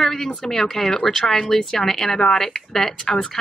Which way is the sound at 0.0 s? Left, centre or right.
Centre.